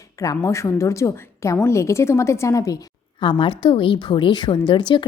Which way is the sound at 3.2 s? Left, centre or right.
Left.